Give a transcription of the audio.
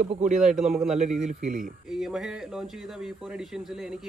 കൂടിയതായിട്ട് നമുക്ക് നല്ല രീതിയിൽ ഫീൽ ചെയ്യും. ഈ യമഹ ലോഞ്ച് ചെയ്ത V4 എഡിഷൻസിൽ എനിക്ക്